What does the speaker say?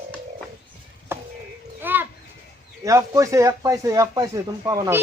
F. F কইছে, F পাইছে, F পাইছে, তুমি পাবা না।